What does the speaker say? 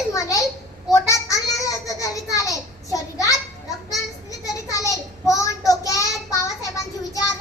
म्हणेल, पोटात अन्न नसलं तरी चालेल, शरीरात रक्त नसले तरी चालेल, पण डोक्यात बाबासाहेबांचे विचार.